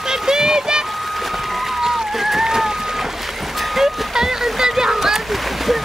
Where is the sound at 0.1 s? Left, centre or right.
Centre.